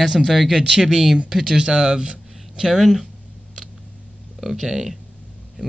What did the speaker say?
Have some very good chibi pictures of Karen. Okay. And